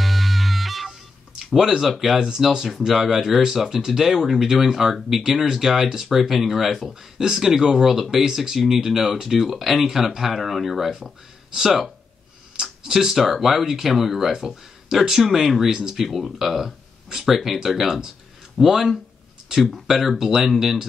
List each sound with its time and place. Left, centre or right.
0.0 s music: centre
1.4 s speech: centre
2.1 s speech: centre
6.9 s speech: centre
12.8 s speech: centre